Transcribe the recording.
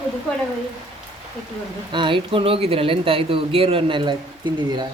ಇಟ್ಕೊಂಡು. ಹಾಂ, ಇಟ್ಕೊಂಡು ಹೋಗಿದ್ದೀರಲ್ಲ, ಎಂತ ಇದು ಗೇರುವನ್ನೆಲ್ಲ ತಿಂದಿದ್ದೀರಾ?